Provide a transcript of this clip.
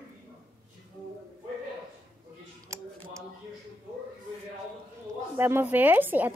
Vamos ver se é.